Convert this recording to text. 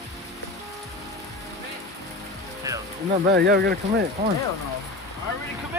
Hell no. Not bad. Yeah, we gotta commit. Come on. Hell no. I already committed.